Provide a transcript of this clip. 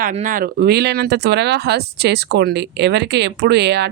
అన్నారు. వీలైనంత త్వరగా హజ్ చేసుకోండి. ఎవరికి ఎప్పుడు ఏ.